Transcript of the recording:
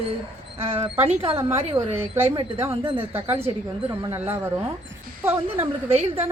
பனிக்காலம் மாதிரி ஒரு கிளைமேட்டு தான் வந்து அந்த தக்காளி செடிக்கு வந்து ரொம்ப நல்லா வரும். இப்போ வந்து நம்மளுக்கு வெயில் தான்.